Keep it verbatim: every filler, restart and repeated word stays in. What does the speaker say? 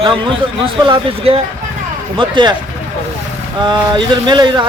ನಾವು ಮುನ್ಸ್ ಮುನ್ಸಿಪಲ್ ಆಫೀಸ್ಗೆ ಮತ್ತು ಇದ್ರ ಮೇಲೆ ಇರೋ.